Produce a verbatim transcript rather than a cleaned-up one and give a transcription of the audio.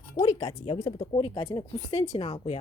꼬리까지, 여기서부터 꼬리까지는 구 센티미터 나오고요.